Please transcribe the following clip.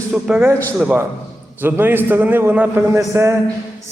Суперечлива. З одної сторони, вона принесе.